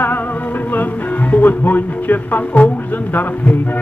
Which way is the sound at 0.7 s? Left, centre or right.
Left.